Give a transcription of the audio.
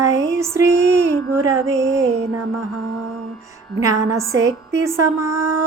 శ్రీ గురవే నమః. జ్ఞానశక్తి సమా.